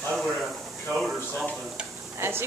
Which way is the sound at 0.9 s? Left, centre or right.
Centre.